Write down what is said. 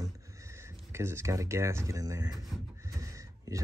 Because it's got a gasket in there. You just